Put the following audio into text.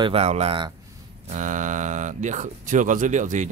Vào là đĩa chưa có dữ liệu gì.